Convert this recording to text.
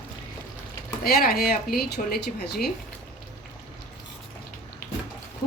तयार आहे आपली छोलेची भाजी. खूप.